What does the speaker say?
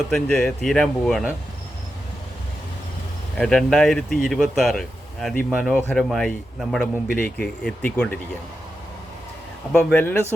25 തീരാൻ പോവുകയാണ്. 2026 അതിമനോഹരമായി നമ്മുടെ മുമ്പിലേക്ക് എത്തിക്കൊണ്ടിരിക്കുകയാണ്. അപ്പം വെൽനസ്.